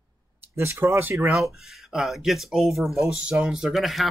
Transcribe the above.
This crossing route gets over most zones. They're going to have